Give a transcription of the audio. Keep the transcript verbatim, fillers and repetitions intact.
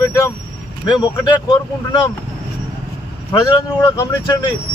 పెట్టాం. మేము ఒక్కటే కోరుకుంటున్నాం, ప్రజలందరూ కూడా గమనించండి.